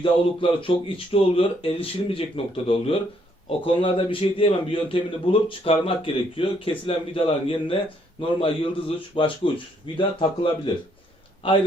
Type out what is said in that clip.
Vida olukları çok içte oluyor, erişilmeyecek noktada oluyor. O konularda bir şey diyemem. Bir yöntemini bulup çıkarmak gerekiyor. Kesilen vidaların yerine normal yıldız uç, başka uç vida takılabilir. Ayrıca